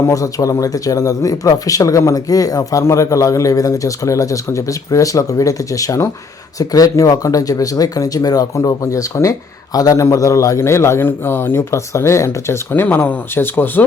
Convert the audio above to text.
మూడు సచివాలయంలో అయితే చేయడం జరుగుతుంది. ఇప్పుడు అఫీషియల్గా మనకి ఫార్మర్ యొక్క లాగిన్లు ఏ విధంగా చేసుకోవాలి, ఎలా చేసుకోవాలని చెప్పేసి ప్రీవియస్లో ఒక వీడియో అయితే చేశాను. So create new account అని చెప్పేసి ఇక్కడ నుంచి మీరు అకౌంట్ ఓపెన్ చేసుకొని ఆధార్ నెంబర్ ద్వారా లాగిన్ అయ్యి login new process అనేది ఎంటర్ చేసుకొని మనం చేసుకోవచ్చు.